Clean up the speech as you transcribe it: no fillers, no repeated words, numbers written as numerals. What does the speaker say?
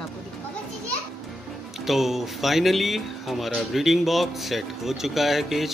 आपको दिखा। तो फाइनली हमारा breeding box set हो चुका है केज।